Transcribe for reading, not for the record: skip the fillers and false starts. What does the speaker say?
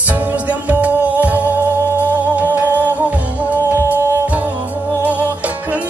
Sonhos de amor.